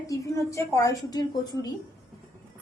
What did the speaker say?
Tiffin হচ্ছে কড়াইশুটির কচুরি।